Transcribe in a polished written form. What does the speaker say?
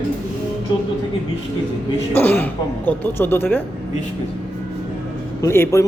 14 থেকে 20 কেজি, বেশি কম। কত? 14 থেকে 20 কেজি। মানে এই পরিমাণ।